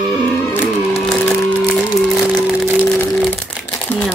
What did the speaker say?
Ini yang